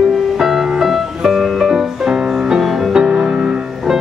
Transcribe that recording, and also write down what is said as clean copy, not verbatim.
(no speech)